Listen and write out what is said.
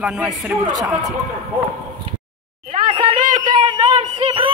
Vanno a essere bruciati. La salute non si brucia!